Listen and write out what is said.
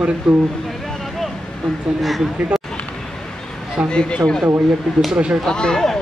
परंतु पंचांनी अजून फेका. सांघिक चौथा, वैयक्तिक दुसरं षटक.